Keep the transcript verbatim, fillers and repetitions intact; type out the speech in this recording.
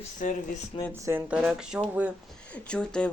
В сервісний центр. Якщо ви чуєте.